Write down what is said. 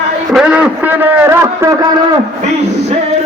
ফিলিস্তিনে রক্ত কেন? বিশ্বের।